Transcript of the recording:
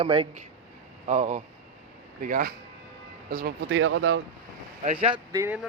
Lamig. Oo. Diga? Mas maputi ako daw. Ay, shot. Dinin na.